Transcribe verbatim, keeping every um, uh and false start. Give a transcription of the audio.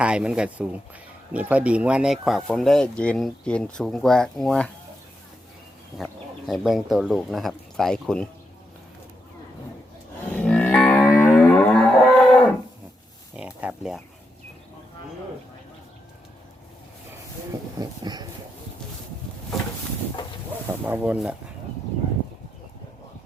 ายมันก็สูง นี่พอดีงัวในขอกผมได้ยืนยืนสูงกว่างัว ครับให้เบิ้งตัวลูกนะครับ สายขุน เนี่ยทับแล้ว ขอบมาบนละ